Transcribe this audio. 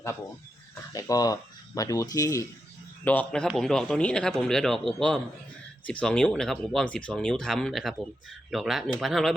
ครับผมแล้วก็มาดูที่ ดอกนะครับผมดอกตัวนี้นะครับผมเหลือดอกอบอ้อม 12 นิ้วนะครับอบอ้อม 12 นิ้วทำนะครับผมดอกละ 1,500